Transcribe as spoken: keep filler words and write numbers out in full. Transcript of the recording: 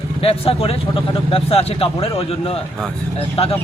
ব্যবসা করে, ছোটোখাটো ব্যবসা আছে কাপড়ের, ওই জন্য আচ্ছা। আহ, টাকা।